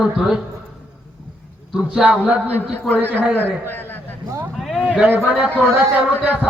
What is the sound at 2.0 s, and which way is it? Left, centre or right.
Speech, centre.